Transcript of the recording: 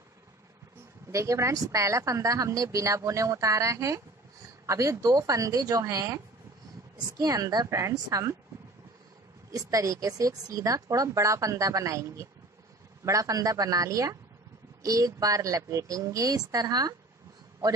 देखिए फ्रेंड्स, पहला फंदा हमने बिना बुने उतारा है। अब ये दो फंदे जो हैं इसके अंदर फ्रेंड्स हम इस तरीके से एक सीधा थोड़ा बड़ा फंदा बनाएंगे। बड़ा फंदा बना लिया, एक बार लपेटेंगे इस तरह और।